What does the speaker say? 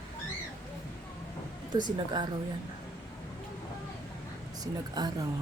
Ito sinag-araw yan. Sinag-araw.